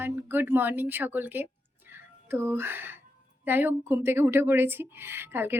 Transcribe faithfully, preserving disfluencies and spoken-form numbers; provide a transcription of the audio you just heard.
Good morning সকলকে। তো যাই হোক, ঘুম থেকে উঠে পড়েছি। কালকে।